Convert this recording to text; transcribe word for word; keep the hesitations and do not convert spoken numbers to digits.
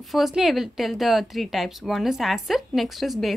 Firstly, I will tell the three types. One is acid, next is base.